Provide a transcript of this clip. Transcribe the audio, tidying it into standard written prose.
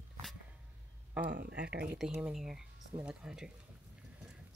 After I get the human hair, it's gonna be like 100.